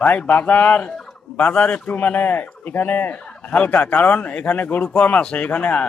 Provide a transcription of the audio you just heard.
ভাই বাজার একটু মানে এখানে হালকা, কারণ এখানে গরু কম আছে, এখানে।